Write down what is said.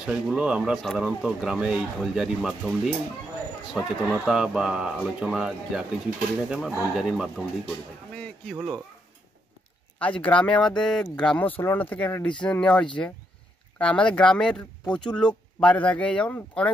বিষয়গুলো আমরা সাধারণত গ্রামে এই ঢোলজারির মাধ্যম দিয়ে সচেতনতা বা আলোচনা যা কিছুই করি না কেন ঢোলজারির মাধ্যম দিয়েই করে থাকি। গ্রামে কি হলো? আজ গ্রামে আমাদের গ্রাম্য 16 থেকে একটা ডিসিশন নেওয়া হয়েছে, কারণ আমাদের গ্রামের প্রচুর লোক বাইরে থাকে, যেমন অনেক।